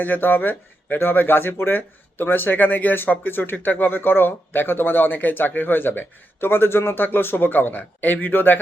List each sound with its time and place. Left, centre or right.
0.0 s speech: left